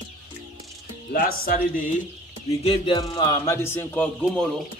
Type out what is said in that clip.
Last Saturday, we gave them a medicine called Gumboro.